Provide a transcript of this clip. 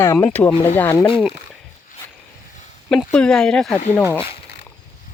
น้ำมันท่วมระยานมันเปื่อยนะคะพี่น้อง